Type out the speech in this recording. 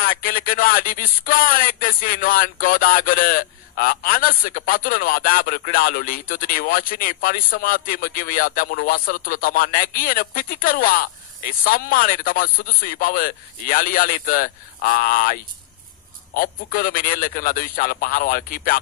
එල්ල කරනවා. ඩිබි ස්ක්වයර් එක් දෙසින් නුවන් ගෝදාගොඩ අනසක පතුරනවා දයාබර ක්‍රීඩාලෝලී හිතවතුනි. වචනේ පරිසමාප්තියම ගෙවියා දැමුණු වසර තුල තමා නැගී එන පිතිකරුවා ඒ සම්මානයට තමන් සුදුසුයි බව යලි යලිත් ඔප්පු කරමින් එල්ල කරන ලද විශාල පහරවල් කීපයක්.